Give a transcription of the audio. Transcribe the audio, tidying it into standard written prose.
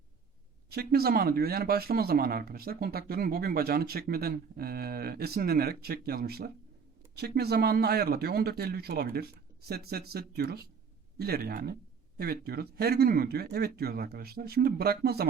Çekme zamanı diyor. Yani başlama zamanı arkadaşlar. Kontaktörün bobin bacağını çekmeden esinlenerek çek yazmışlar. Çekme zamanını ayarla diyor. 14.53 olabilir. Set set set diyoruz. İleri yani. Evet diyoruz. Her gün mü diyor. Evet diyoruz arkadaşlar. Şimdi bırakma zamanı.